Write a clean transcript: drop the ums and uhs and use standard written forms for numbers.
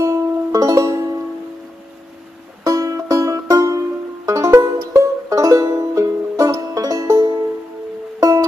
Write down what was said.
(no speech)